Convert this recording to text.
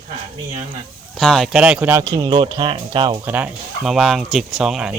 ถาดมีหยังนะ ถาดก็ได้ คุณเอาคิงโลดห้างเก่าก็ได้ มาวางจึกสองอัน